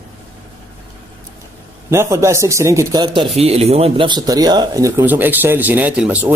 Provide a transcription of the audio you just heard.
ناخد بقى sex linked character في ال human بنفس الطريقة، ان الكروموسوم X شايل جينات المسؤولة.